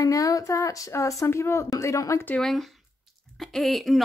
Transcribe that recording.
I know that some people, they don't like doing a